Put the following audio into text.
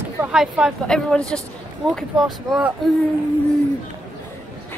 For a high five, but everyone's just walking past.